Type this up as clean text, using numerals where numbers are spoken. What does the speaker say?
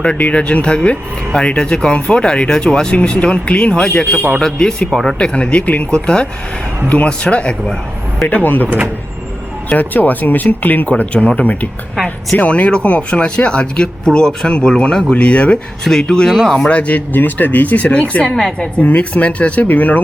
Detergent থাকবে, আর এটা হচ্ছে কমফোর্ট, আর এটা হচ্ছে ওয়াশিং মেশিন যখন ক্লিন হয় যে একটা পাউডার দিয়ে, সেই পাউডারটা এখানে দিয়ে ক্লিন করতে হয় 2 মাস ছাড়া একবার। এটা বন্ধ করে দেবে। এটা হচ্ছে washing machine clean করার জন্য অটোমেটিক। ঠিক, অনেক রকম অপশান আছে, আজকে পুরো অপশান বলবো না, গুলিয়ে যাবে। শুধু এইটুকু যেন আমরা যে জিনিসটা দিয়েছি সেটা হচ্ছে mix and match আছে। মিক্স ম্যাচ আছে বিভিন্ন রকম।